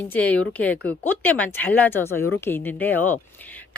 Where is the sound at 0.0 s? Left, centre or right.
Centre.